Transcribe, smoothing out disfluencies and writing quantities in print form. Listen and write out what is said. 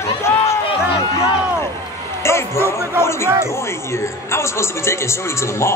Hey, bro, what are we doing here? I was supposed to be taking Shorty to the mall.